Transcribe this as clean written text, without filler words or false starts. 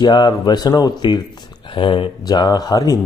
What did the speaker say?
4 वैष्णव तीर्थ हैं जहां हर।